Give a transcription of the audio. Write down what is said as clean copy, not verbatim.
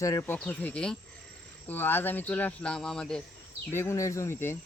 স্যারের পক্ষ থেকে। তো আজ আমি চলে আসলাম আমাদের বেগুনের জমিতে।